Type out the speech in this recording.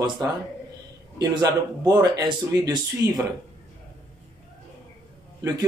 Constat. Il nous a d'abord instruit de suivre le.